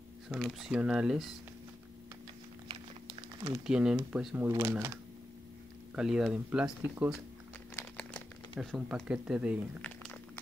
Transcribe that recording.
Son opcionales y tienen pues muy buena calidad en plásticos. Es un paquete de